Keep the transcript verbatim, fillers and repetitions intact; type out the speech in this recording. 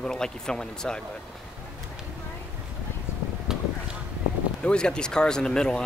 People don't like you filming inside, but they always got these cars in the middle.